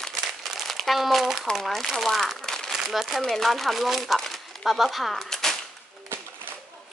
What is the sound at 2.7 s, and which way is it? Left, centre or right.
Speech, centre.